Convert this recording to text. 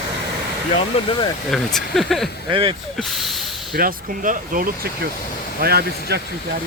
Yandın değil mi? Evet. Evet. Biraz kumda zorluk çekiyorsun. Bayağı bir sıcak çünkü her.